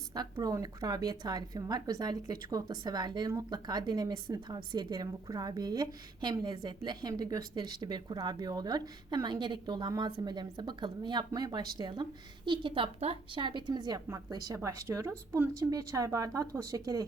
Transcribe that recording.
Islak brownie kurabiye tarifim var. Özellikle çikolata severlerin mutlaka denemesini tavsiye ederim bu kurabiyeyi. Hem lezzetli hem de gösterişli bir kurabiye oluyor. Hemen gerekli olan malzemelerimize bakalım ve yapmaya başlayalım. İlk etapta şerbetimizi yapmakla işe başlıyoruz. Bunun için bir çay bardağı toz şekere